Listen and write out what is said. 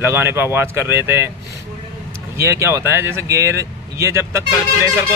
लगाने पर आवाज़ कर रहे थे। ये क्या होता है, जैसे गियर ये जब तक प्रेशर को।